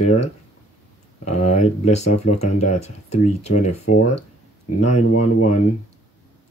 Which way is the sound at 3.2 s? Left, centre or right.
Centre.